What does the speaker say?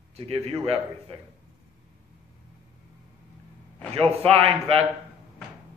to give you everything. And you'll find that